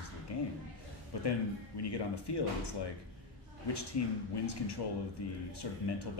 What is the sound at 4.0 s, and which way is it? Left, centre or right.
Speech, left.